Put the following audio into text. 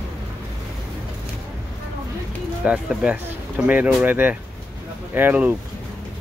That's the best tomato right there. Heirloom.